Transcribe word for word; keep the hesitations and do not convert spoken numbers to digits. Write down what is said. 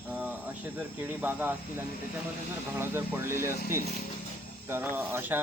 असे जर केळी बागा असतील आणि त्याच्यामध्ये जर घळं जर पडलेले असतील तर अशा.